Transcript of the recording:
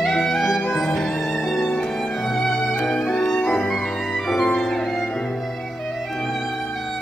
(no speech)